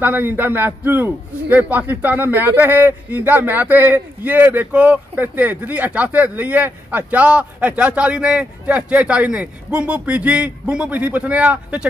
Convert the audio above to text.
India match शुरू ते Pakistan match है, इंडिया मैच है। ये देखो ते तेजरी अच्छा से लिए अच्छा अच्छा चारी ने ते अच्छे चारी ने बुम्बू पीजी पुछने आ ते।